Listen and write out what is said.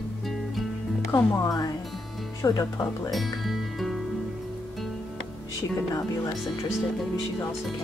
Come on, show the public. She could not be less interested. Maybe she's also